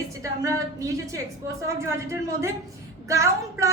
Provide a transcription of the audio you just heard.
যেটা আমরা নিয়ে এসেছি এক্সপো সফট জর্জেটের মধ্যে, গাউন প্লাস।